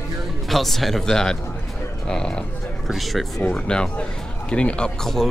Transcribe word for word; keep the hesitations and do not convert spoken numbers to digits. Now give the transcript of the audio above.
Outside of that, uh, pretty straightforward. Now, getting up close.